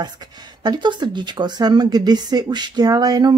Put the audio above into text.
Tady to srdíčko jsem kdysi už dělala jenom.